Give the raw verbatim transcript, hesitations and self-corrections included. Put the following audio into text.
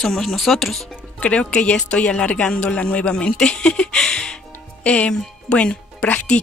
Somos nosotros. Creo que ya estoy alargándola nuevamente. eh, bueno, practiquen.